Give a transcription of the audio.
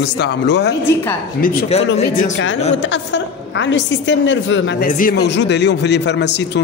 نستعملوها. Médicale، médicale، médicale، وتأثر على le système nerveux. معناتها هذه موجودة اليوم في les pharmacies.